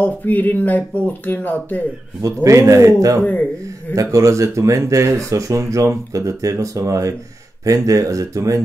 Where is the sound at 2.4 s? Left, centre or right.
Right.